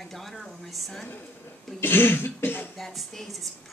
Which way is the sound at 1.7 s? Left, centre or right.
Left.